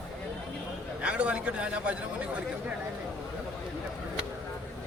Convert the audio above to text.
ഞങ്ങോട്ട് വലിക്കട്ടെ, ഞാൻ ഭജന മുന്നിൽ വലിക്കാം.